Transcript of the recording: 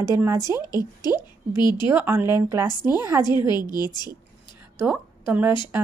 মাঝে একটি video online class নিয়ে হাজির হয়ে গিয়েছি। তো তোমরা